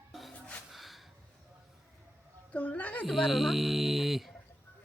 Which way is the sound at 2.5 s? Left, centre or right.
Left.